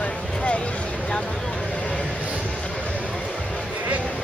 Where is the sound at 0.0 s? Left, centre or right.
Left.